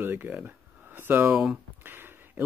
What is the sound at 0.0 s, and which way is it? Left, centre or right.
Speech, right.